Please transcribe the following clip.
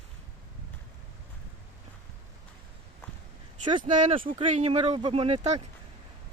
Щось, мабуть, ж в Україні ми робимо не так.